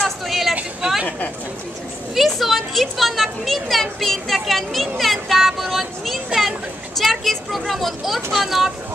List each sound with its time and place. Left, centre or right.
0.3 s a sound: centre
0.8 s chatter: right
2.1 s speech: centre